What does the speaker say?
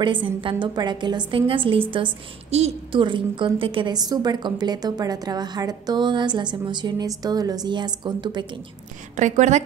Presentando para que los tengas listos y tu rincón te quede súper completo para trabajar todas las emociones todos los días con tu pequeño. Recuerda